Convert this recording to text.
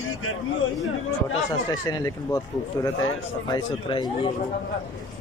छोटा सा स्टेशन है लेकिन बहुत खूबसूरत है, सफाई सुथरा है ये वो।